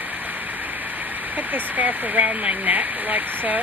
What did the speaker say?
Put the scarf around my neck like so.